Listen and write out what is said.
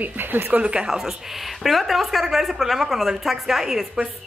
Let's go look at houses. Primero tenemos que arreglar ese problema con lo del tax guy y después.